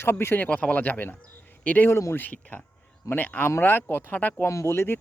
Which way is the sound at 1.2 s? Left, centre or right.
Left.